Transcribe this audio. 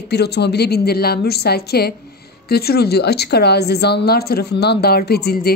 Bir otomobile bindirilen Mürsel K. götürüldüğü açık arazide zanlılar tarafından darp edildi.